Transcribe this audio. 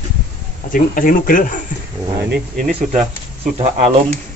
Ajeng nugel. Nah, ini sudah alum.